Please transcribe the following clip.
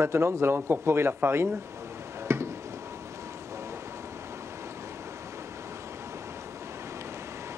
Maintenant, nous allons incorporer la farine.